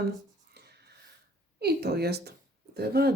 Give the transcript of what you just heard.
I to jest 2.